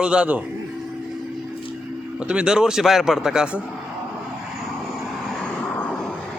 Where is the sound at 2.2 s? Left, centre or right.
Centre.